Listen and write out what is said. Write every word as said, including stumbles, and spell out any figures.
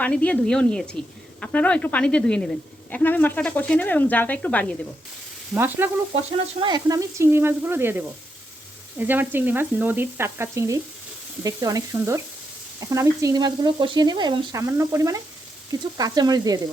পানি দিয়ে ধুয়েও নিয়েছি, আপনারাও একটু পানি দিয়ে ধুয়ে নেবেন। এখন আমি মশলাটা কষিয়ে নেব এবং জালটা একটু বাড়িয়ে দেবো। মশলাগুলো কষানোর সময় এখন আমি চিংড়ি মাছগুলো দিয়ে দেবো। এই যে আমার চিংড়ি মাছ, নদীর টাটকা চিংড়ি, দেখতে অনেক সুন্দর। এখন আমি চিংড়ি মাছগুলো কষিয়ে নেব এবং সামান্য পরিমাণে কিছু কাঁচামরিচ দিয়ে দেবো।